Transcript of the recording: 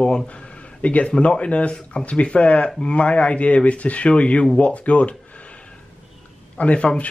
It gets monotonous, and to be fair, my idea is to show you what's good. And if I'm